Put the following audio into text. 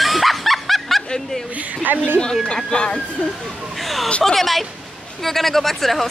I'm leaving. I can't. Okay, bye. We're gonna go back to the house.